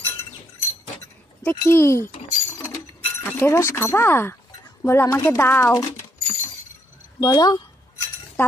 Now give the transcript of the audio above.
এটা কি আখের রস খাবা? বলো আমাকে দাও, বলো।